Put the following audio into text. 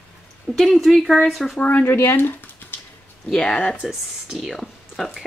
Getting 3 cards for 400 yen? Yeah, that's a steal. Okay.